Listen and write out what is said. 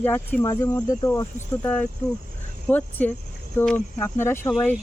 যাচ্ছি, মাঝে মধ্যে তো অসুস্থতা একটু হচ্ছে, তো আপনারা সবাই।